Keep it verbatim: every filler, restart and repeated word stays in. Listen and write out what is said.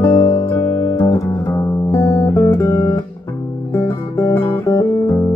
(no speech)